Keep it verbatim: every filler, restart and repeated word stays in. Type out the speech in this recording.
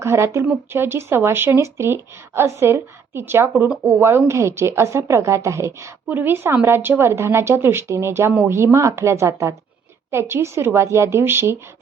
घरातील मुख्य जी सवाष्णी स्त्री असेल तिच्याकडून ओवाळून घ्यायचे असा प्रघात आहे. पूर्वी साम्राज्यवर्धनाच्या दृष्टीने ज्या मोहिमा आखल्या जातात त्याची सुरुवात या दिवशी.